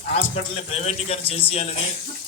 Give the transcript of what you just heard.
హాస్పిటల్ని ప్రైవేటీకరణ చేసేయాలని.